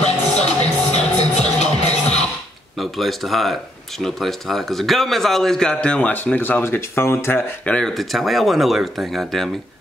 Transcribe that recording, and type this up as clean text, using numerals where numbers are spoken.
No place to hide. There's no place to hide. Because the government's always got them watching. Niggas always got your phone tapped, got everything tapped. Why y'all want to know everything, goddamn me?